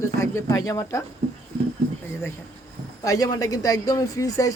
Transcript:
থাকবে পায়জামাটা। এই যে দেখেন, পায়জামাটা কিন্তু একদমই ফ্রি সাইজ।